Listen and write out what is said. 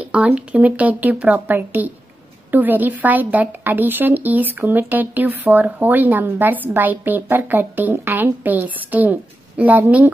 On commutative property. To verify that addition is commutative for whole numbers by paper cutting and pasting. Learning.